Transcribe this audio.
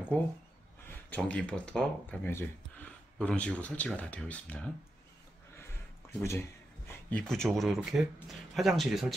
그리고 전기 인버터, 그다음에 이제 이런 식으로 설치가 다 되어 있습니다. 그리고 이제 입구 쪽으로 이렇게 화장실이 설치.